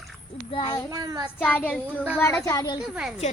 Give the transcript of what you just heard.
ചാടി കളിക്കും, ഇവിടെ ചാടി കളിക്കും.